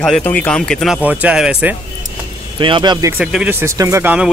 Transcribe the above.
दिखा देता हूँ कि काम कितना पहुँचा है वैसे। तो यहाँ पे आप देख सकते हो कि जो सिस्टम का काम है वो।